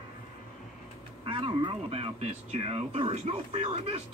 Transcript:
I don't know about this, Joe. There is no fear in this.